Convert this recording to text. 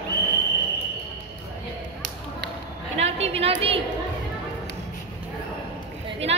Penalti, penalti.